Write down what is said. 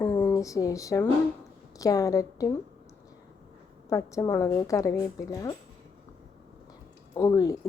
അതിന് ശേഷം ക്യാരറ്റും പച്ചമുളക്, കറിവേപ്പില, ഉള്ളി.